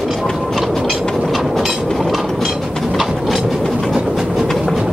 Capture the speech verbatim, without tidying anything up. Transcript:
(no speech)